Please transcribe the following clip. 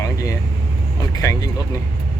จริง มันแข็งจริงรถนี่